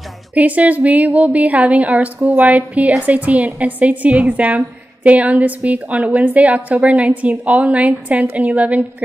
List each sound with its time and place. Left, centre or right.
0.4 s a woman's voice: right